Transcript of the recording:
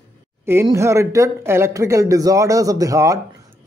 Inherited electrical disorders of the heart.